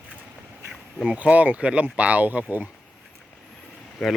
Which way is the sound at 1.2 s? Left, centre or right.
Right.